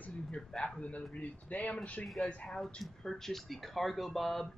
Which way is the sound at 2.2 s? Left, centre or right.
Left.